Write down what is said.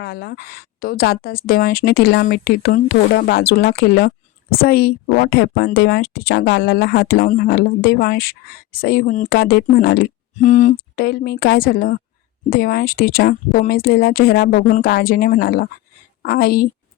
पळाला. तो जाताच देवांशने तिला मिठीतून थोडं बाजूला केलं. "Sai, what happen?" Devansh तिच्या गालाला हात लावून म्हणाला. "देवांश," सई हुंदका देत म्हणाली. "टेल मी, काय झालं?" देवांश तिचा कोमेजलेला चेहरा बघून काळजीने म्हणाला. "आई."